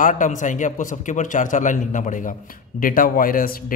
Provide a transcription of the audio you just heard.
Terms आएंगे, आपको सबके ऊपर चार चार लाइन लिखना पड़ेगा। Data virus,